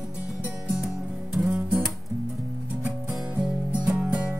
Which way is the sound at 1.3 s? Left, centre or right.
Centre.